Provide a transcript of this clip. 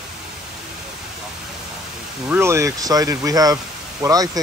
Really excited. We have what I think